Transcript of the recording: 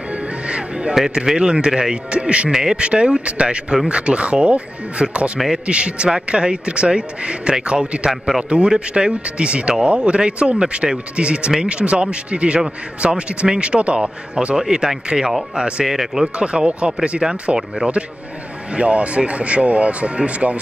Peter Willen, der hat Schnee bestellt, der ist pünktlich gekommen, für kosmetische Zwecke, hat er gesagt. Der hat kalte Temperaturen bestellt, die sind da. Oder hat die Sonne bestellt, die sind zumindest am Samstag, die ist am Samstag zumindest auch da. Also ich denke, ich habe einen sehr glücklichen OK-Präsident vor mir, oder? Ja, sicher schon. Also die